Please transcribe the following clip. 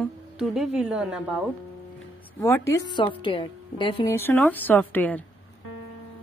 Today we learn about what is software, definition of software.